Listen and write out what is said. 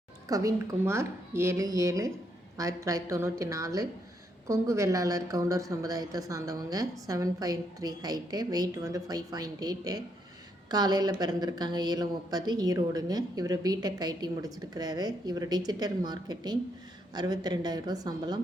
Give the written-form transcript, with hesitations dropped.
கவின்குமார், 7/7/1994, கொங்கு வெள்ளாளர் counter சமுதாயத்தை சார்ந்தவங்க. 7.3 height, wait வந்து 5.8. காலையில் பிறந்திருக்காங்க, 7:30, ஈரோடுங்க. இவர் பிடெக் ஐடி முடிச்சிருக்கிறாரு. இவர் டிஜிட்டல் மார்க்கெட்டிங், 62,000 ரூபா சம்பளம்.